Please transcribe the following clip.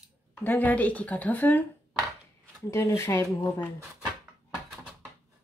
Und dann werde ich die Kartoffeln in dünne Scheiben hobeln.